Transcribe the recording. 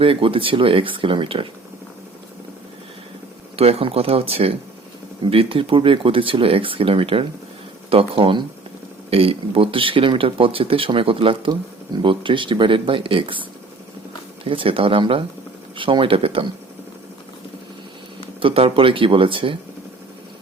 গতি ছিল x kilometre. তো এখন কথা হচ্ছে, বৃদ্ধির পূর্বে গতি ছিল এক্স কিলোমিটার, তখন এই 32 কিলোমিটার পথ যেতে সময় কত লাগতো? 32 divided by x, ঠিক আছে? তাহলে আমরা সময়টা পেতাম। তো তারপরে কি বলেছে?